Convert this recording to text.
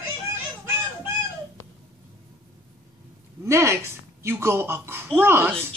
Next, you go across.